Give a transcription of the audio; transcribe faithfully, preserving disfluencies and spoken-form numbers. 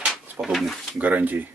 с подобной гарантией.